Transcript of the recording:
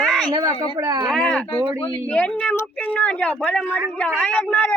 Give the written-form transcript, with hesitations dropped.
નવા કપડા, નવી ઘોડી. બેનને મૂકી ન જાઓ, ભલે મરી જાઓ, અહીંયા જ મારે.